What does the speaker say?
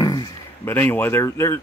But anyway, they're